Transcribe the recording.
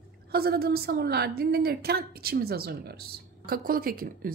Hazırladığımız hamurlar dinlenirken içimizi hazırlıyoruz. Kakaolu kekin